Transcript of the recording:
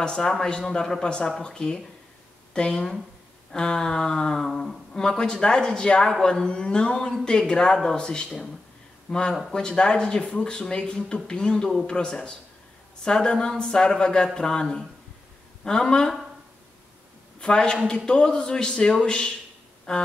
Passar, mas não dá para passar porque tem uma quantidade de água não integrada ao sistema, uma quantidade de fluxo meio que entupindo o processo. Sadhanam Sarvagatrani. Ama faz com que todos os seus